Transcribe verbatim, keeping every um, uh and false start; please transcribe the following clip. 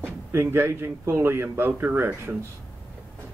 Engaging fully in both directions.